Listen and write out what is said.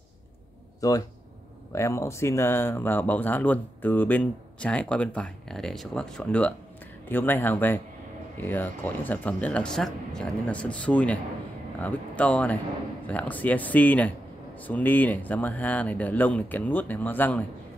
Rồi, và em cũng xin vào báo giá luôn từ bên trái qua bên phải để cho các bác chọn lựa. Thì hôm nay hàng về thì có những sản phẩm rất đặc sắc, chẳng hạn như là Sansui này, Victor này, rồi hãng CSC này, Sony này, Yamaha này, Denon này, Kenwood này, Marantz này.